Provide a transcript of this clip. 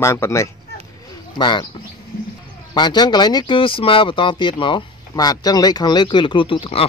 បានប៉ុណ្ណេះបាទ។ បាទអញ្ចឹងកន្លែងនេះគឺស្មើបន្តទៀតមកបាទអញ្ចឹងលេខខាងលើគឺលោកគ្រូទូទាំងអស់។